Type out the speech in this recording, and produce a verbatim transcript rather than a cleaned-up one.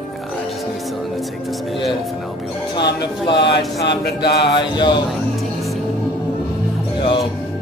I just need something to take this edge Yeah. off and I'll be on my way. Time to fly, time to die, yo. Take a seat. Yo.